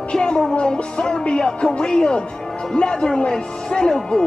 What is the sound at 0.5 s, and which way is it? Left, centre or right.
Speech, centre.